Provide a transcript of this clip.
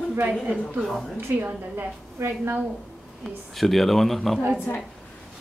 Right and 2 or 3 on the left. Right now is Show the other one now. Right side.